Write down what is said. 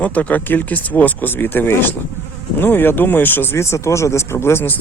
Ось така кількість воску звідти вийшла. Ну, я думаю, що звідси теж десь приблизно.